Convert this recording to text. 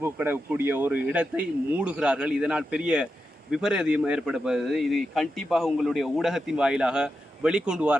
கூடிய ஒரு இடத்தை மூடுகிறார்கள். இதனால் பெரிய விபரீதம் ஏற்படுவது. இது கண்டிப்பாக உங்களுடைய ஊடகத்தின் வாயிலாக வெளிக்கொண்டு வர.